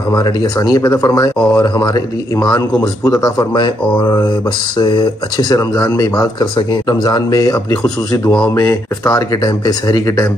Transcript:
हमारे लिए आसानी पैदा फरमाए और हमारे लिए ईमान को मजबूत अता फरमाए और बस अच्छे से रमज़ान में इबादत कर सकें। रमज़ान में अपनी खुसूसी दुआओं में इफ्तार के टाइम पे, सहरी के टाइम।